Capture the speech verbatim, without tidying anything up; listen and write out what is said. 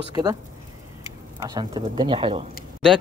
كده عشان تبقى الدنيا حلوة. ده.